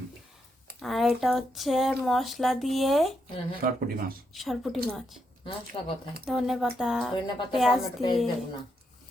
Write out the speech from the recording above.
আর এটা হচ্ছে মশলা দিয়ে সরপুঁটি মাছ। সরপুঁটি মাছ। মশলা কোথায়? ধনে পাতা, ধনিয়া পাতা, পেঁয়াজ টমেটো, পেঁয়াজ দিয়ে। দেবো না।